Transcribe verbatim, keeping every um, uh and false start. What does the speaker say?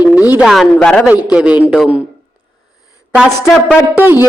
நீதான் வர வைக்க வேண்டும். கஷ்டப்பட்டு.